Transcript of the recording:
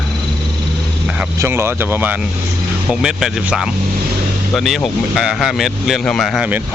นะครับ ช่วงล้อจะประมาณ6เมตร83ตอนนี้6 5เมตรเลื่อนเข้ามา 5 เมตร